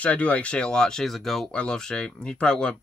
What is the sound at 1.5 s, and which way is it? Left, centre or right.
Speech, left.